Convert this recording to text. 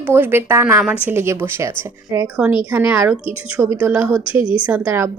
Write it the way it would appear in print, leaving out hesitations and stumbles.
বসবে তা না, আমার ছেলে গিয়ে বসে আছে। এখন এখানে আরো কিছু ছবি তোলা হচ্ছে জিসান তার আব্বু।